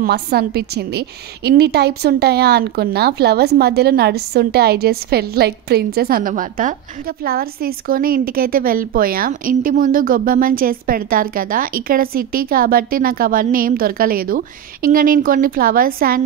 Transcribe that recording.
మస్తు అనిపించింది. ఇన్ని టైప్స్ ఉంటాయా అనుకున్నా. ఫ్లవర్స్ మధ్యలో నడుస్తుంటే I just felt like princess అన్నమాట. ఇంకా ఫ్లవర్స్ తీసుకొని ఇంటికైతే వెళ్ళిపోయాం. ఇంటి ముందు గొబ్బెమ్మని చేసి పెడతారు కదా, ఇక్కడ సిటీ కాబట్టి నాకు అవన్నీ ఏం దొరకలేదు. ఇంకా నేను కొన్ని ఫ్లవర్స్ అండ్